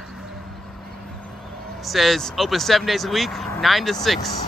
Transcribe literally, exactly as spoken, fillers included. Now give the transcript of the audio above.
It says open seven days a week, nine to six.